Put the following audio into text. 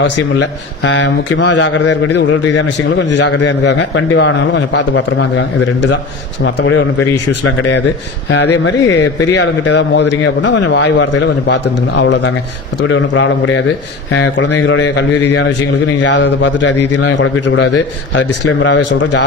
அவசியம் இல்லை. முக்கியமாக ஜாக்கிரதையாக இருக்க வேண்டியது உடல் ரீதியான விஷயங்களும் கொஞ்சம் ஜாக்கிரதையாக இருந்துக்காங்க. வண்டி வாகனங்களும் கொஞ்சம் பார்த்து பத்திரமா இருந்துக்காங்க. இது ரெண்டு தான். ஸோ மற்றபடி ஒன்றும் பெரிய இஷ்யூஸ்லாம் கிடையாது. அதே மாதிரி பெரிய ஆளுங்கிட்ட ஏதாவது மோதுறீங்க அப்படின்னா கொஞ்சம் வாய் வார்த்தையில கொஞ்சம் பார்த்து இருந்துக்கணும், அவ்வளோதாங்க. மற்றபடி ஒன்றும் ப்ராப்ளம் கிடையாது. குழந்தைங்களுடைய கல்வி ரீதியான விஷயங்களுக்கு நீங்கள் ஜாதகத்தை பார்த்துட்டு அது இதெல்லாம் குழப்பிட்டு கூடாது. அது டிஸ்க்ளைமராகவே சொல்கிறேன்.